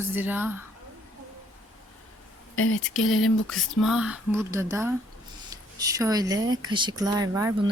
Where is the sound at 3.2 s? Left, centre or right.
Centre.